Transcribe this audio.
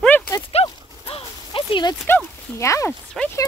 Roo, let's go. Essie, let's go. Yes, right here.